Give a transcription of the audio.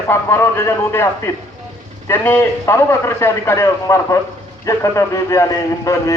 सातबारावर ज्या ज्या नोंदी असतील त्यांनी तालुका कृषी अधिकारी मार्फत जे खत, बी, बियाणे, इंधन.